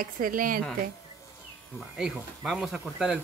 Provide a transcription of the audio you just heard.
Excelente. Va, hijo, vamos a cortar el